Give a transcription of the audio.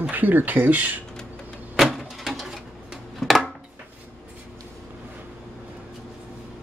Computer case.